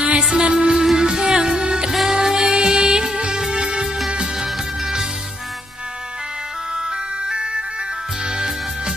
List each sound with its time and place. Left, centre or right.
0.3 s music: right
1.9 s music: centre
2.2 s music: right
4.4 s music: centre
7.2 s music: right